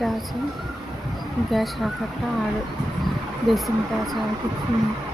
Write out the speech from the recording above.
আছে, গ্যাস রাখারটা আর বেসিনটা আছে, আর কিছু নেই।